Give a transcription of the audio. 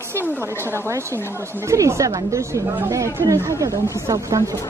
핵심 거래처라고 할 수 있는 곳인데 틀이 있어야 만들 수 있는데 틀을 사기가 너무 비싸고 부담스럽고.